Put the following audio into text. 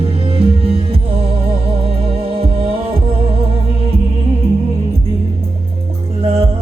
หอมดิน เคล้า